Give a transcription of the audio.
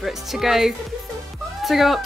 To go up.